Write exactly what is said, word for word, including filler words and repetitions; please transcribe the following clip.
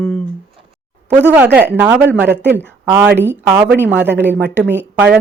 பொதுவாக நாவல் மரத்தில் ஆடி, ஆவணி மாதங்களில் மட்டுமே பழ.